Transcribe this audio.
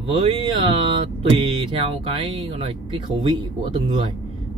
Với tùy theo cái khẩu vị của từng người.